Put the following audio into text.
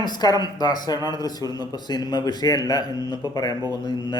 നമസ്കാരം, ദാസേട്ടനാണ് തൃശ്ശൂരിൽ നിന്ന്. ഇപ്പോൾ സിനിമ വിഷയമല്ല ഇന്നിപ്പോൾ പറയാൻ പോകുന്നത്. ഇന്നലെ